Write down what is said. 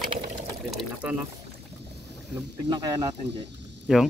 Pwede na to, no? Tignan kaya natin, Jay. Yung?